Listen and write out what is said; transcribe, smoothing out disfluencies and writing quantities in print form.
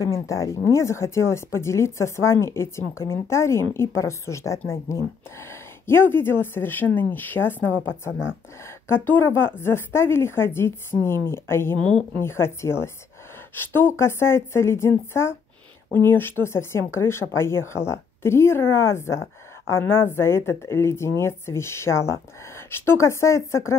Комментарий. Мне захотелось поделиться с вами этим комментарием и порассуждать над ним. Я увидела совершенно несчастного пацана, которого заставили ходить с ними, а ему не хотелось. Что касается леденца, у нее что, совсем крыша поехала? 3 раза она за этот леденец вещала. Что касается